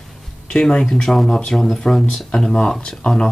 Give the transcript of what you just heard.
Two main control knobs are on the front and are marked on, off.